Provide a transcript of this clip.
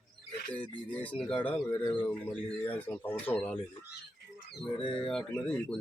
అయితే ఇది వేసిన కాడ వేరే మళ్ళీ వేయాల్సినంత అవసరం రాలేదు. వేరే వాటి మీద ఇది కొంచెం.